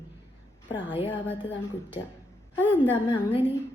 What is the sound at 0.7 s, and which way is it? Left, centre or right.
Speech, centre.